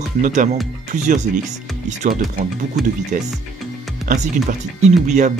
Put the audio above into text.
Notamment plusieurs hélices, histoire de prendre beaucoup de vitesse, ainsi qu'une partie inoubliable.